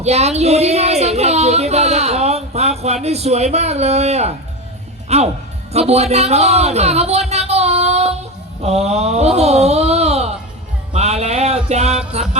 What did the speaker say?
ยังอยู่ที่ท่าช้าง ยังอยู่ที่ท่าช้าง ค่ะ คองพาขวัญนี่สวยมากเลยอ่ะ เอ้า ขบวนนางองค์ค่ะขบวนนางองค์ อ๋อ โอ้โห มาแล้วจาก